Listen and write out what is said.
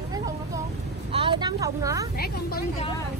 Mấy thùng nữa cô? 5 thùng nữa. Để con bưng cho.